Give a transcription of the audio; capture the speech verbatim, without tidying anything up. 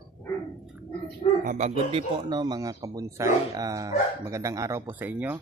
Have a good day po, no, mga kabunsay. Uh, magandang araw po sa inyo.